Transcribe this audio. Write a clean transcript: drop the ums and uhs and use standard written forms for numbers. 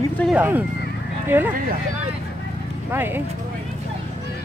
Ini Putrajaya? Yalah. Baik eh.